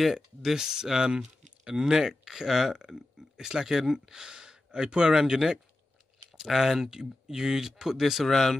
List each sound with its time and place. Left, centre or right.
0.0 s a man's voice: centre; by 5.4 s right
6.3 s speech: centre
8.0 s speech: centre
8.3 s speech: centre